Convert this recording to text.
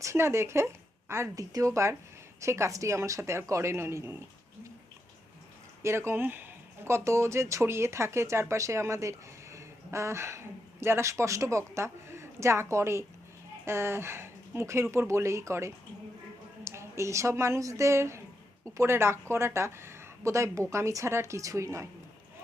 না দেখে আর দ্বিতীয়বার সেই কাজটি আমার সাথে আর করেননি উনি। এরকম কত যে ছড়িয়ে থাকে চারপাশে আমাদের, যারা স্পষ্ট বক্তা, যা করে মুখের উপর বলেই করে। এইসব মানুষদের উপরে রাগ করাটা বোধহয় বোকামি ছাড়া আর কিছুই নয়।